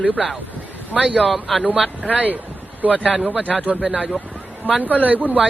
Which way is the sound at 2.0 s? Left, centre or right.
Right.